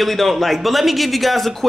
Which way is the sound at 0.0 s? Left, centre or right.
Centre.